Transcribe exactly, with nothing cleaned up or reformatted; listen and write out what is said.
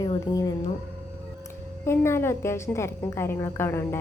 ഒതുങ്ങി നിന്നു. എന്നാലും അത്യാവശ്യം തിരക്കും കാര്യങ്ങളൊക്കെ അവിടെ ഉണ്ടായിരുന്നു.